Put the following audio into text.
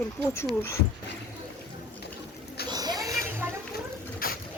প্রচুর।